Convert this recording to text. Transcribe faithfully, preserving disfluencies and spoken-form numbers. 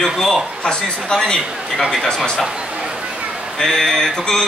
力を発信するために企画いたしました。えー、徳